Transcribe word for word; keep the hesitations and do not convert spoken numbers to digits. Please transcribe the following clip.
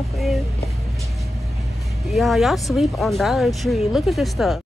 Y'all, y'all sleep on Dollar Tree. Look at this stuff.